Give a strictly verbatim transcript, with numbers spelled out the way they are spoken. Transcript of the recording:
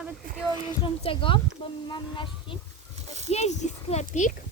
Nawet takiego jeżdżącego, bo mam na wsi. Jeździ sklepik.